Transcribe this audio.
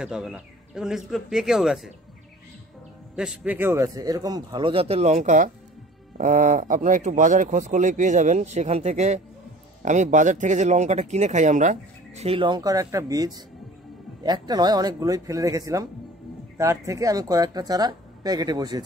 খেতে হবে না। দেখুন নিচগুলো পেকেও গেছে, বেশ পেকেও গেছে। এরকম ভালো জাতের লঙ্কা আপনারা একটু বাজারে খোঁজ করলেই পেয়ে যাবেন। সেখান থেকে আমি বাজার থেকে যে লঙ্কাটা কিনে খাই আমরা, সেই লঙ্কার একটা বীজ, একটা নয় অনেকগুলোই ফেলে রেখেছিলাম, তার থেকে আমি কয়েকটা চারা প্যাকেটে বসিয়েছি।